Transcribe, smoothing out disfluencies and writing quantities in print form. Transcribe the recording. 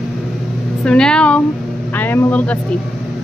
So now I am a little dusty.